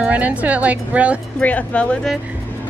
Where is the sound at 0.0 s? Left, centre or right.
Centre.